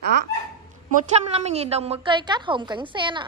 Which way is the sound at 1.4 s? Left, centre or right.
Right.